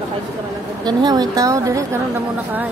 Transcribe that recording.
Ganiha way tao dire karon na mo na.